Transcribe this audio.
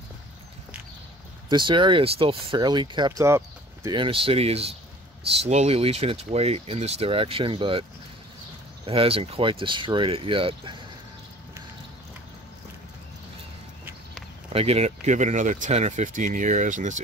This area is still fairly kept up. The inner city is slowly leaching its way in this direction, but it hasn't quite destroyed it yet. I give it another 10 or 15 years and this